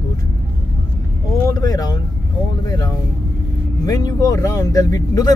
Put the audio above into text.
Good. All the way round, all the way round. When you go round, there'll be another